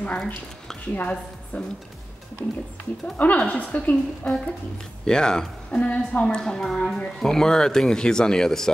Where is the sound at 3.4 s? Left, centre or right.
Left.